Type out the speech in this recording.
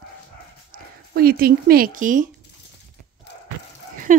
What do you think, Mickey?